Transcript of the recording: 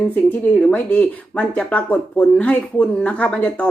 สิ่งที่ดีหรือไม่ดี มันจะปรากฏผลให้คุณนะคะ มันจะตอบ